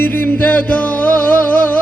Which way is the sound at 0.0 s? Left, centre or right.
Left.